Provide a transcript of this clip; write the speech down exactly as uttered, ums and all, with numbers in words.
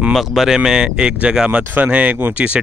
मकबरे में एक जगह मदफन है, एक ऊंची से।